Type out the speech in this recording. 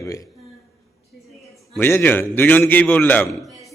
বুঝেছ? দুজনকেই বললাম।